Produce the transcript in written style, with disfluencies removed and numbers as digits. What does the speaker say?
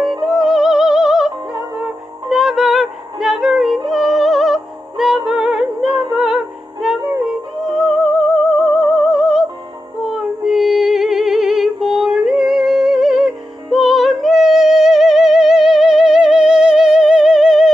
Enough, never, never, never enough, never, never, never enough for me, for me, for me.